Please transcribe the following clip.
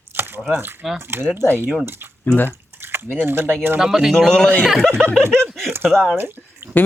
ഇവനൊരു ധൈര്യമുണ്ട്. എന്താ? ഇവൻ എന്തുണ്ടാക്കിയാ നമ്മൾ തിന്നുള്ളൂ ധൈര്യം. അതാണ്.